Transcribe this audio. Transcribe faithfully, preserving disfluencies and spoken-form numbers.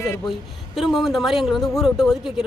Sir போய் திரும்பவும் இந்த மாதிரி எங்களை வந்து ஊரை விட்டு ஒதுக்கி வைக்கிற.